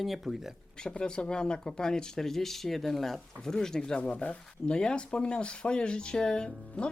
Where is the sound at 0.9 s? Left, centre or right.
Centre.